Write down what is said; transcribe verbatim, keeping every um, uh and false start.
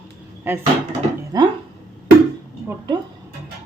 அரிசி போட வேண்டியதான். போட்டு.